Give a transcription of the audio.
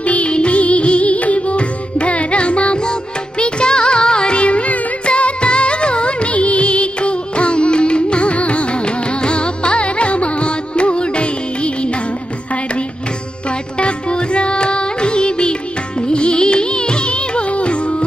నీవు ధర్మము విచారించతగు నీకు అమ్మా. పరమాత్ముడైన హరి పటపురాణివి నీవు.